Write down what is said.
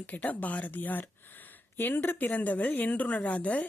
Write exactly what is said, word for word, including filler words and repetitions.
கேட்டால் பாரதியார். என்று பிறந்தவள் என்றுணராத.